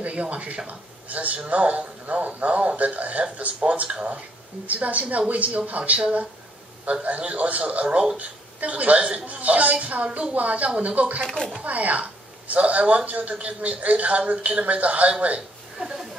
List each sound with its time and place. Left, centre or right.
0.0 s a woman's voice: right
11.2 s speech: centre
11.6 s a woman's voice: right